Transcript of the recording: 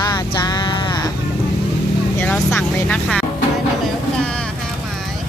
จ้า เดี๋ยวเราสั่งเลยนะคะได้มาแล้วจ้า5ไม้